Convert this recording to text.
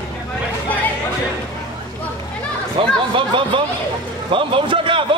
Vamos, vamos, vamos, vamos, vamos. Vamos, vamos jogar, vamos.